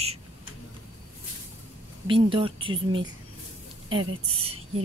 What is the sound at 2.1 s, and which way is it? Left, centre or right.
A woman's voice, centre.